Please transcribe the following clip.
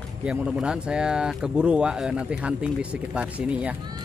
Ya mudah-mudahan saya keburu nanti hunting di sekitar sini ya.